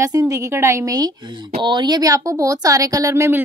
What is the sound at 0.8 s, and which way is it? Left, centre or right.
Speech, right.